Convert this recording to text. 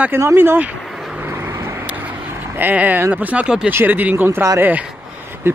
Che nomino è una persona che ho il piacere di rincontrare il